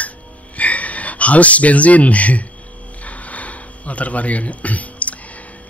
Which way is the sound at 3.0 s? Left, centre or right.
Left.